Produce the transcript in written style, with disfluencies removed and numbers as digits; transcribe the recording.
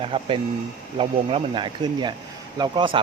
นะครับเป็นเราวงแล้วมันหนาขึ้นเนี่ยเราก็สา